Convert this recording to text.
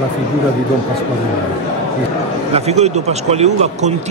La figura di Don Pasquale Uva. La figura di Don Pasquale Uva continua.